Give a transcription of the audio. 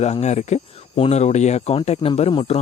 தாங்க இருக்குது. ஓனருடைய contact number மற்றும்